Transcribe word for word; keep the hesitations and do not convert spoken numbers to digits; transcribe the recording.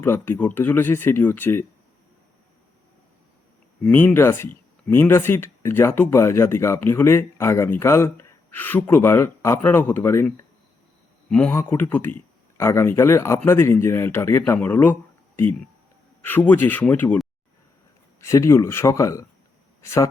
প্রাপ্তি ঘটতে চলেছে, সেটি হচ্ছে মীন রাশি। মীন রাশির জাতক বা জাতিকা আপনি হলে আগামীকাল শুক্রবার আপনারাও হতে পারেন মহাকোটিপতি। আগামীকালের আপনাদের in general target number হলো তিন। শুভ যে সময়টি বল সেটি হলো সকাল সাত।